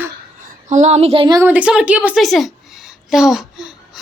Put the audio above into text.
আল্লাহ, আমি গাইমা গাইমা দেখছি আমার কি অবস্থা হয়েছে দেখো।